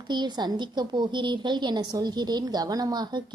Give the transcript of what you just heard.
வாழ்க்கையில் சந்திக்கப் போகிறீர்கள் என சொல்கிறேன், கவனமாக.